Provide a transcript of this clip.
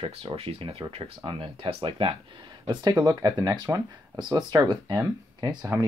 Tricks, or she's going to throw tricks on the test like that. Let's take a look at the next one. So let's start with M. Okay, so how many